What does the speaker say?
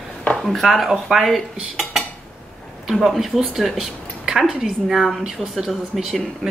Und gerade auch, weil ich überhaupt nicht wusste, ich kannte diesen Namen und ich wusste, dass das Mädchen mit